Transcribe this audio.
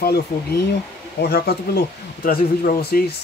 Valeu, foguinho. Ó, já atropelou. Vou trazer o vídeo pra vocês.